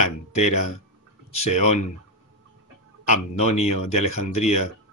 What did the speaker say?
Antera, Seón, Amnonio de Alejandría.